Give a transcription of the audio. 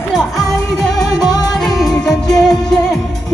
爱的魔力转圈圈。